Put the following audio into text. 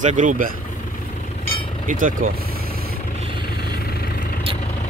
Za grube. I tako.